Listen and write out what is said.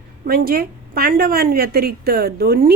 म्हणजे पांडवांव्यतिरिक्त दोन्ही.